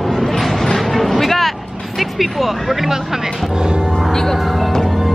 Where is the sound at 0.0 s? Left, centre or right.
Centre.